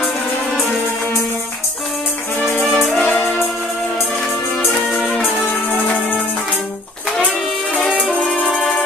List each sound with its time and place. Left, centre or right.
2.7 s music: centre
3.2 s music: left
4.8 s music: centre
8.2 s music: centre